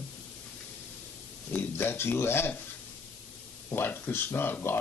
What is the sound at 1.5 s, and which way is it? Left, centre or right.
Speech, left.